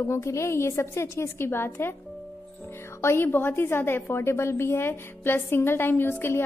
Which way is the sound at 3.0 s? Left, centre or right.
Left.